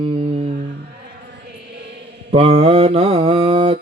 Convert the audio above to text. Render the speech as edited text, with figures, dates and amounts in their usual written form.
Pāṇātipātā